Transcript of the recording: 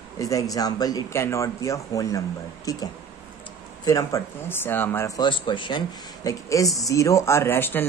Is the example, it can not be a whole number. ठीक है, फिर हम पढ़ते हैं हमारा first question, like is zero a rational.